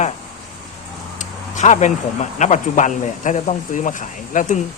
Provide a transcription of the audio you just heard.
ถ้าเป็นผมอะณปัจจุบันเลยอะถ้าจะต้องซื้อมาขาย แล้วซึ่ง